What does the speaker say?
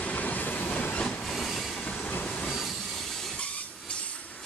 (no speech)